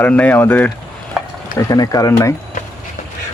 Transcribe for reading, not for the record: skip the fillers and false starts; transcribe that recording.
Current নাই আমাদের এখানে, কারেন্ট নাই।